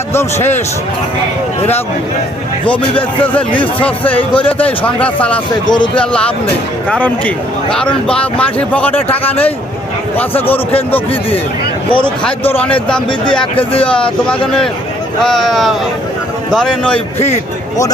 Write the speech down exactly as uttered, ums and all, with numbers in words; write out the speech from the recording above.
একদম শেষ। এরা জমি বেচতেছে, লিস্ট হচ্ছে, এই করে তাই সংসার চালাচ্ছে। গরুতে আর লাভ নেই। কারণ কি? কারণ বা- মাসির পকেটে টাকা নেই, পাশে গরু কিনবো কি দিয়ে? গরু খাদ্যর অনেক দাম বৃদ্ধি। এক কেজি আহ, তোমাকে ধরেন ওই ফিট।